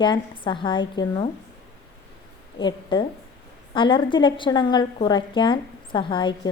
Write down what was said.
സഹായിക്കുന്നു. 8. അലർജി ലക്ഷണങ്ങൾ കുറയ്ക്കാൻ സഹായിക്കുന്നു.